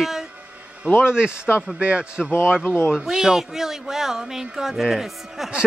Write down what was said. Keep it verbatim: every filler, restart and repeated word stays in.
A lot of this stuff about survival or self... We eat really well. I mean, God, yeah. Look at us.